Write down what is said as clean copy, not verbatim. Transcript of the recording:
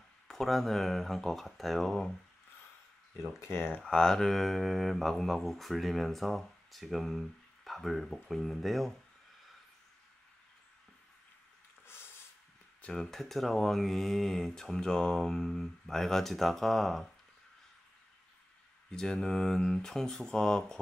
포란을 한 것 같아요. 이렇게 알을 마구마구 굴리면서 지금 밥을 먹고 있는데요. 지금 테트라어항이 점점 맑아지다가 이제는 청수가